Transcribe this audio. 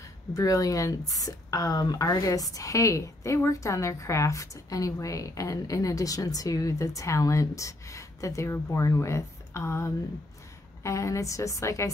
Brilliant artist, hey, they worked on their craft anyway, and in addition to the talent that they were born with. And it's just like I